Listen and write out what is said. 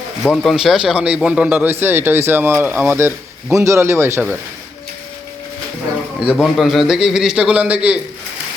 বন্টন শেষ, এখন এই বন্টনটা রয়েছে, এটা হচ্ছে আমাদের গুঞ্জর আলী ভাই সাহেবের। এই যে বন্টন শেষ, দেখি ফ্রিজটা খুলেন দেখি।